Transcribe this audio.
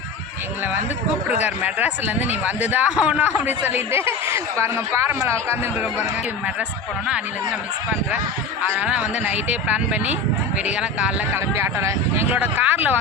எங்களை வந்து கூப்பிட்ருக்காரு மெட்ராஸ்லேருந்து, நீ வந்து தான் ஆகணும் அப்படின்னு சொல்லிட்டு. பாருங்கள், பாறை மேலே உட்காந்துட்டு இருக்க பாருங்க. மெட்ராஸ்க்கு போனோன்னா அன்னிலேருந்து நான் மிஸ் பண்ணுறேன். அதனால் நான் வந்து நைட்டே பிளான் பண்ணி வெடிகாலம் காலைல கிளம்பி ஆட்டோவில் எங்களோட காரில்.